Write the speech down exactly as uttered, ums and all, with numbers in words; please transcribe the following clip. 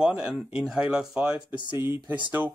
One and in Halo five, the C E pistol.